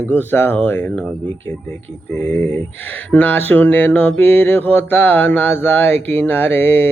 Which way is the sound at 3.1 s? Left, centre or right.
Left.